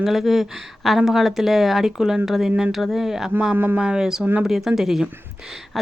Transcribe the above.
எங்களுக்கு ஆரம்ப காலத்தில் அடிக்குள்ளன்றது என்னன்றது அம்மா அம்மம்மா சொன்னபடியே தான் தெரியும்.